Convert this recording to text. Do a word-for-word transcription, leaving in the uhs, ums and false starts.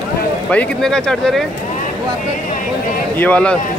भाई कितने का चार्जर है ये वाला?